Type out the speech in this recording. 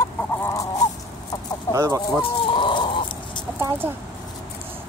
Hadi bakalım hadi.